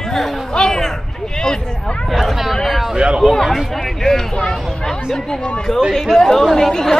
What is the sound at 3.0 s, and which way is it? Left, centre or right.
Speech, right.